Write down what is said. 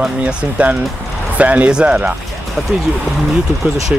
Valamilyen szinten felnézel rá? Hát így YouTube közösség.